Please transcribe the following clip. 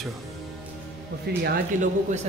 और फिर यहाँ के लोगों को ऐसा।